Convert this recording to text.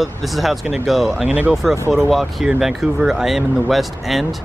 This is how it's going to go. I'm going to go for a photo walk here in Vancouver. I am in the West End.